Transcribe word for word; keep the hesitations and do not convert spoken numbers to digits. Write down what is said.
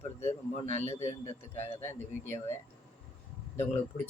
ரொம்ப நல்லதுன்றதுக்காக தான் இந்த வீடியோவை. இது உங்களுக்கு பிடிச்சி.